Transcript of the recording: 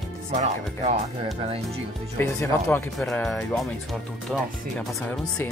Sì, Ma no, anche perché no, anche per andare in giro, tutti i giorni, penso sia fatto anche per gli uomini soprattutto, no? Sì. Che non possono avere un seno.